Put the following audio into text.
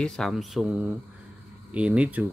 Samsung ini juga.